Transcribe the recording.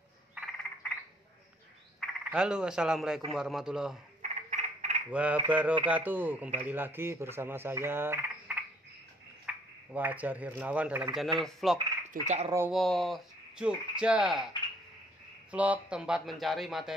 Halo, assalamualaikum warahmatullahi wabarakatuh. Kembali lagi bersama saya Wajar Hernawan dalam channel Vlog Cucak Rowo Jogja. Vlog tempat mencari materi.